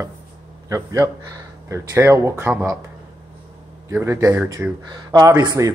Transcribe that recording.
Yep. Their tail will come up. Give it a day or two. Obviously,